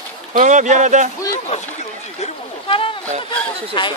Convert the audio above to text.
호영아, 미안하다. 자, 실수했어.